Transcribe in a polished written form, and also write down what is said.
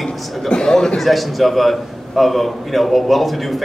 All the possessions of a well-to-do